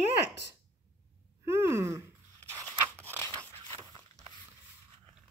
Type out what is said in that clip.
Get?